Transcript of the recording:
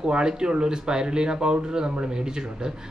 Quality ഉള്ളൊരു spirulina powder നമ്മൾ മേടിച്ചിട്ടുണ്ട്.